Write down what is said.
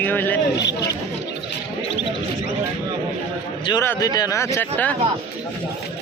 জোড়া দুইটা না চারটা?